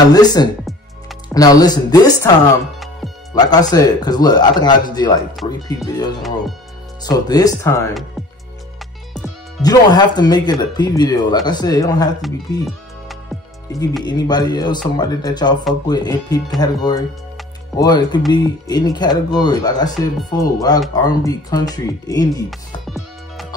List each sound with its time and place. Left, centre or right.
0.1 s speech: centre
9.6 s speech: centre
14.0 s speech: centre
22.8 s music: centre